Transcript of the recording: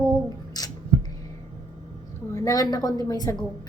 So, nangan na kon ti may sagog.